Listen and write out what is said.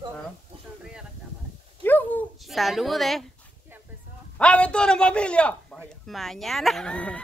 Sonríe a la cámara. Salude. ¡Aventura en familia! Vaya. Mañana.